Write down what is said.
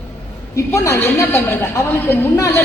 இப்போ நான் என்ன பண்றது? அவனுக்கு முன்னால.